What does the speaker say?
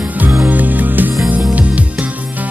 (no speech)